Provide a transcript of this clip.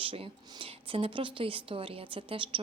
Це не просто історія, це те, що